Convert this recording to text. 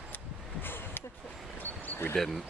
We didn't.